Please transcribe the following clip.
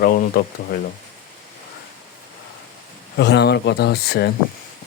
অনুতপ্ত হইল। এখন আমার কথা হচ্ছে,